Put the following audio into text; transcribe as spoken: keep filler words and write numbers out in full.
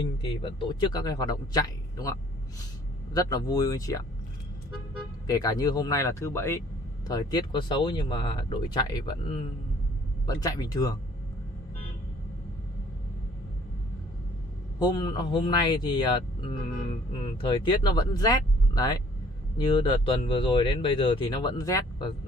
Thì vẫn tổ chức các cái hoạt động chạy, đúng không ạ? Rất là vui anh chị ạ. Kể cả như hôm nay là thứ bảy, thời tiết có xấu nhưng mà đội chạy vẫn vẫn chạy bình thường. Hôm hôm nay thì uh, thời tiết nó vẫn rét đấy, như đợt tuần vừa rồi đến bây giờ thì nó vẫn rét và.